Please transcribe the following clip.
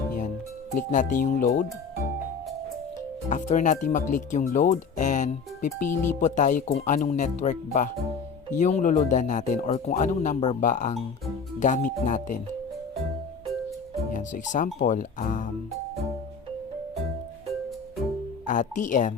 Ayan. Click natin yung load. After natin maklik yung load and pipili po tayo kung anong network ba yung loloadan natin or kung anong number ba ang gamit natin. Ayan. So example, TM.